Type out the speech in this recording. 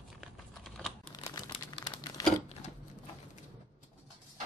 (no speech)